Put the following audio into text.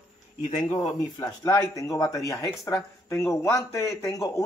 Y tengo mi flashlight, tengo baterías extra, tengo guantes, tengo